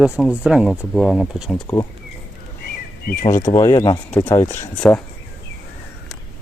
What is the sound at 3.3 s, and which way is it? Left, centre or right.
Speech, centre.